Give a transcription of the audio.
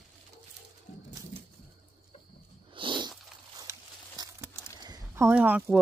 Hollyhock